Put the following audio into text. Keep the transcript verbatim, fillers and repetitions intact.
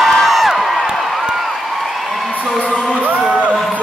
Thank you so, so much for uh,